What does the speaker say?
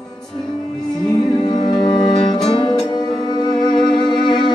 With you.